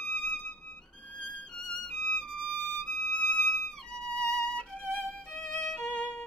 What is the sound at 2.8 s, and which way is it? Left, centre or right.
Violin, left.